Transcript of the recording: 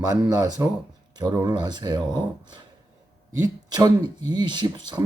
만나서 결혼을 하세요. 2023.